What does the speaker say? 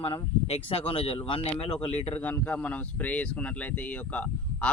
మనం hexaconazole 1 ml 1 litre కనుక మనం స్ప్రే చేసుకున్నట్లయితే ఈ యొక్క